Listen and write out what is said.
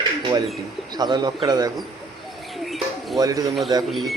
Quality. সাদা লক্ষাটা দেখো, quality তোমরা দেখো নিজের।